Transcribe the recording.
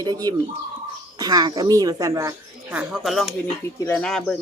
ได้ยิ้ม หาก็มีว่าซั่นว่าค่ะเฮาก็ลองพินิจพิจารณาเบิ่ง